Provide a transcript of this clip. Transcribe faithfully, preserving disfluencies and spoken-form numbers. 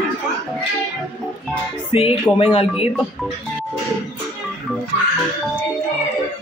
Sí, comen alguito.